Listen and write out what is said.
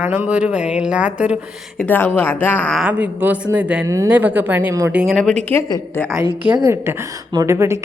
കാണുമ്പോൾ ഒരു വല്ലാത്തൊരു ഇതാവുക. അത് ആ ബിഗ് ബോസിന്ന് ഇതന്നെ ഇവക്ക് പണി. മുടി ഇങ്ങനെ പിടിക്കുക, കെട്ടുക, അഴിക്കുക, കെട്ടുക, മുടി പിടിക്കുക.